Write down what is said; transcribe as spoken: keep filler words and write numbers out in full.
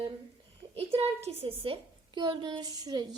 İdrar kesesi gördüğünüz şuracık.